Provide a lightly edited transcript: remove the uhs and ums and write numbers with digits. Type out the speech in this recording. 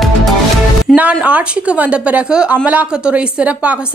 நான் ஆட்சிக்கு வந்த பிறகு அமலாக்கத்துறை சிறப்பாக